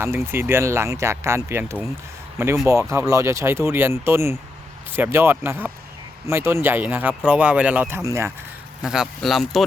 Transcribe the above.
3-4 เดือนหลังจากการเปลี่ยนถุงเหมือนที่ผมบอกครับเราจะใช้ทุเรียนต้นเสียบยอดนะครับ ไม่ต้นใหญ่นะครับ เพราะว่าเวลาเราทำเนี่ย นะครับลำต้น